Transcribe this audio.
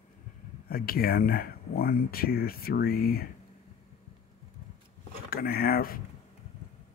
Again, 1, 2, 3. Gonna have